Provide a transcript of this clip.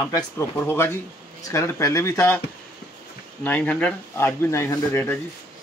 Tax proper होगा जी। इसका rate पहले भी था 900, आज भी 900 रेट है जी।